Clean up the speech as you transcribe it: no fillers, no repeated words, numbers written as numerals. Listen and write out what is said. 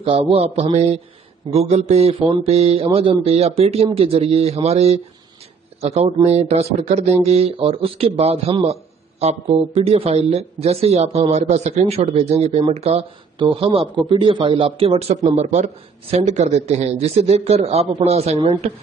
का, वो आप हमें गूगल पे, फोन पे, अमेजन पे या पेटीएम के जरिए हमारे अकाउंट में ट्रांसफर कर देंगे और उसके बाद हम आपको पीडीएफ फाइल, जैसे ही आप हमारे पास स्क्रीनशॉट भेजेंगे पेमेंट का, तो हम आपको पीडीएफ फाइल आपके व्हाट्सएप नंबर पर सेंड कर देते हैं, जिसे देखकर आप अपना असाइनमेंट।